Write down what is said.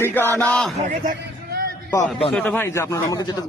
ঠিকানা। বিষয়টা ভাই যে আপনারা আমাকে যেটা।